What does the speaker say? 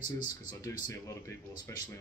Because I do see a lot of people, especially